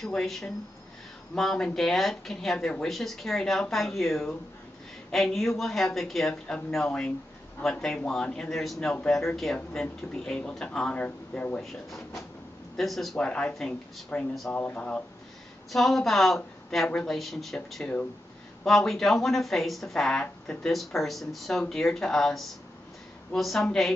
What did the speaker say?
Situation. Mom and Dad can have their wishes carried out by you, and you will have the gift of knowing what they want, and there's no better gift than to be able to honor their wishes. This is what I think spring is all about. It's all about that relationship too. While we don't want to face the fact that this person so dear to us will someday